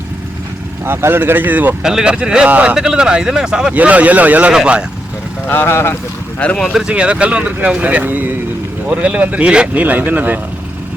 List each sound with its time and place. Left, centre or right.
0.9 s speech: right
1.8 s speech: centre
5.5 s speech: left
6.4 s speech: centre
6.8 s speech: centre